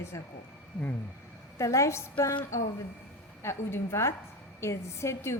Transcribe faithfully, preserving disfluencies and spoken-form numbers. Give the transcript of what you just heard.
Ago. Mm. The lifespan of a wooden vat is said to